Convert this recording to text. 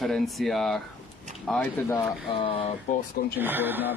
Konferenciách, aj teda po skončení pojednávania.